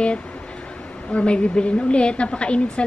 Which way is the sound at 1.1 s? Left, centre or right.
Left.